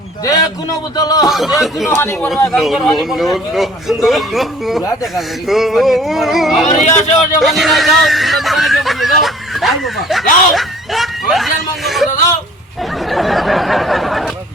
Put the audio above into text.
যে কোনো বোতল, যে কোনো পানি পড়বা, গাঙ্গর পানি পড়বে, সুন্দর হয়ে যাবে। পুরা দেখা যায়। আমার এই আশেপাশে পানি নাই, যাও, তোমরা দোকানে গিয়ে বসে যাও। যাও বাবা। যাও, আমার চেয়ার ভঙ্গ করো, যাও।